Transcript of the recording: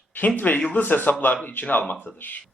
Hint ve yıldız hesaplarını içine almaktadır.